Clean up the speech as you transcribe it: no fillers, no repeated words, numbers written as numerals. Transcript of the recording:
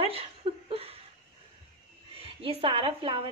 ये सारा फ्लावर।